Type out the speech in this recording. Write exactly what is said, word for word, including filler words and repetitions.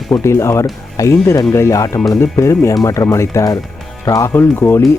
போட்டியில் அவர் ஐந்து ரன்களில் ஆட்டமிழந்து பெரும் ஏமாற்றம் அளித்தார். ராகுல், கோலி.